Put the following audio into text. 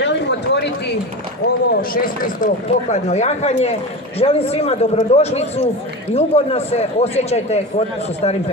Želim otvoriti ovo 16. pokladno jahanje. Želim svima dobrodošlicu i ugodno se osjećajte kod nas u Starim Perućama.